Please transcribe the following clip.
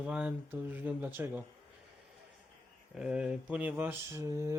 To już wiem dlaczego. Ponieważ